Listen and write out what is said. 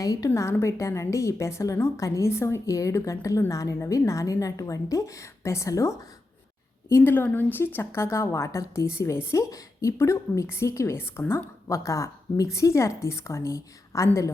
Night నానబెట్టానండి ఈ పెసలను. కనీసం 7 గంటలు నానినటువంటి పెసలు. ఇందులో నుంచి చక్కగా వాటర్ తీసివేసి ఇప్పుడు మిక్సీకి వేసుకుందాం. ఒక మిక్సీ జార్ తీసుకొని అందులో